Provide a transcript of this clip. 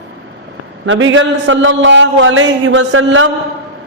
நபிகள் ஸல்லல்லாஹு அலைஹி வஸல்லம்.